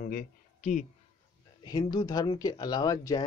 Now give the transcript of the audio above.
होंगे कि हिंदू धर्म के अलावा जैन।